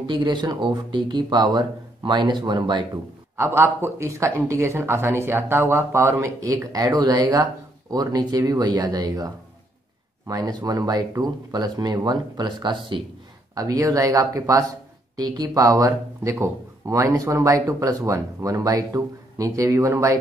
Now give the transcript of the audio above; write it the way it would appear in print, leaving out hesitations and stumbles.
Integration of T की power -1/2। अब आपको इसका इंटीग्रेशन आसानी से आता होगा, पावर में एक ऐड हो जाएगा और नीचे भी वही आ जाएगा -1/2 प्लस में 1 प्लस का सी। अब ये हो जाएगा आपके पास टी की पावर, देखो -1/2 प्लस 1 1/2, नीचे भी 1/2।